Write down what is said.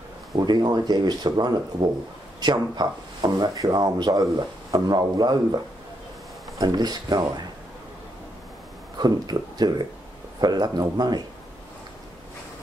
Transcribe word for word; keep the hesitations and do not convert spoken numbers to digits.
Well, the idea is to run at the wall, jump up and wrap your arms over and roll over. And this guy couldn't do it for love nor money.